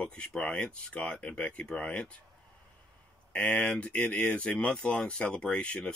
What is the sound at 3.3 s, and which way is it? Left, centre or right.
Speech, left.